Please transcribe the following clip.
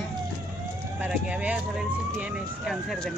Para que veas a ver si tienes cáncer de